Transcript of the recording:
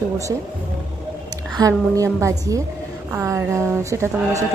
বসে হারমোনিয়াম বাজিয়ে, আর সেটা তোমাদের সাথে।